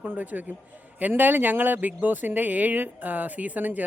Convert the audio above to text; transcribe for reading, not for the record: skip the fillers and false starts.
കൊണ്ടുവച്ച് വെക്കും. എന്തായാലും ഞങ്ങൾ ബിഗ് ബോസിന്റെ 7 സീസണും.